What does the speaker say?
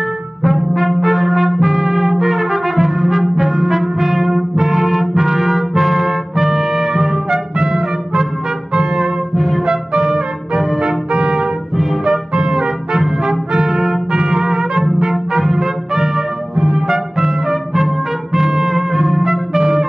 (no speech)